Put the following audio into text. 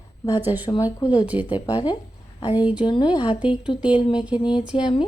ভাজার সময় খুলেও যেতে পারে। আর এই জন্যই হাতে একটু তেল মেখে নিয়েছি আমি।